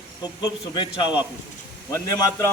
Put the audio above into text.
ખૂબ ખૂબ શુભેચ્છાઓ આપું છું. વંદે માતરમ.